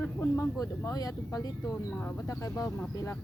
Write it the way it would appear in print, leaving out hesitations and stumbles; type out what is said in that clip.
Cellphone man gud mao atong paliton mga bata kay ba mga pila.